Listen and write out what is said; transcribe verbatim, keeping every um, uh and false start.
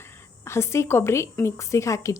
ಹಸಿ ಕೊಬ್ಬರಿ ಮಿಕ್ಸಿಗೆ ಹಾಕಿ.